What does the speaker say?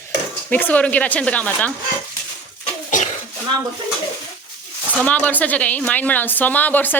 Mix करून की ताचें काम आता. सोमा बोरसाचे काही मायन म्हणा सोमा बोरसा.